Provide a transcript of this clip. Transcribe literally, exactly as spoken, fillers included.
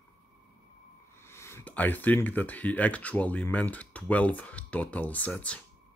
I think that he actually meant twelve total sets.